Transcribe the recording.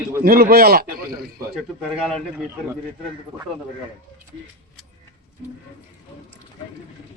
నీళ్ళు పోయాల. చెట్టు పెరగాలంటే మీ ఇద్దరు, మీరిద్దరు ఎందుకు పెరగాలి?